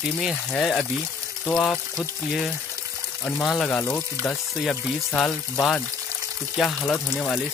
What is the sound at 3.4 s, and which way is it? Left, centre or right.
Speech, centre.